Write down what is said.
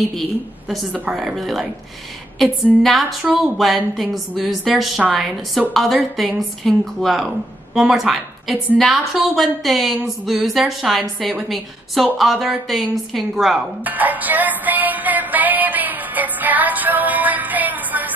Maybe, this is the part I really liked. It's natural when things lose their shine so other things can glow. One more time. It's natural when things lose their shine, say it with me, so other things can grow. I just think that maybe it's natural when things lose.